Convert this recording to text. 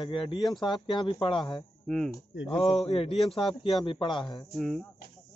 गया, डीएम साहब के यहाँ भी पड़ा है और एडीएम साहब के यहाँ भी पड़ा है।